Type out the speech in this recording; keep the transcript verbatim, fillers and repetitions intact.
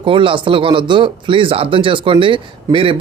కోళ్ళు అస్సలు కొనొద్దు. ప్లీజ్ అర్థం చేసుకోండి మీరు.